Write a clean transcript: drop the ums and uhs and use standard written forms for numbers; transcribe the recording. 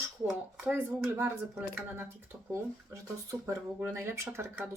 Szkło. To jest w ogóle bardzo polecane na TikToku, że to super w ogóle, najlepsza tarka do